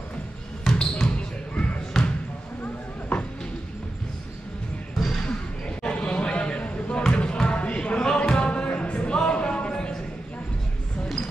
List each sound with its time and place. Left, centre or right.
0.7 s basketball bounce: left
1.5 s basketball bounce: left
2.6 s clip-clop: left
5.2 s basketball bounce: left
7.8 s a sound: left